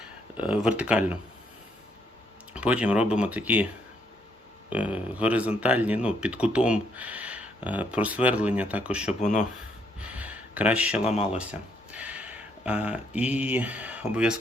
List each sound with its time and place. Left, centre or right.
0.3 s speech: centre
2.5 s speech: centre
4.7 s speech: centre
9.2 s speech: left
10.0 s a sound: centre
11.9 s speech: centre